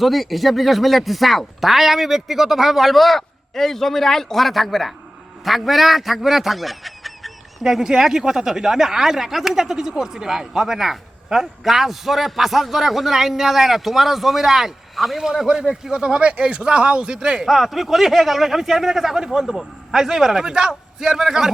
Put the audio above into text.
যদি হিসেব নিকাশ মিলাতে চাও, তাই আমি ব্যক্তিগতভাবে বলবো এই জমির আইল ওখানে থাকবে না, থাকবে না, থাকবে না, থাকবে না। দেখবেন সে একই কথা তো হইলো। আমি আইল রাখার জন্য তো এত কিছু করছি রে ভাই। হবে না। হ্যাঁ? গাছ ধরে পাশার ধরে কোনদিন আইন নেওয়া যায় না। তোমারও জমির আইন আমি মনে করি ব্যক্তিগতভাবে এই সোজা হওয়া উচিত রে। হ্যাঁ, তুমি কলি হয়ে গেল। আমি চেয়ারম্যানের কাছে এখনই ফোন দেবো। হাই জই বারা। তুমি যাও চেয়ারম্যানের কাছে।